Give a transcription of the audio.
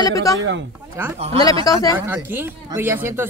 Le picó? ¿Dónde le picó a usted? Aquí, pues ya siento.